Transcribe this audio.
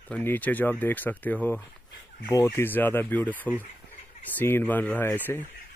तो नीचे जो आप देख सकते हो बहुत ही ज़्यादा ब्यूटीफुल सीन बन रहा है ऐसे।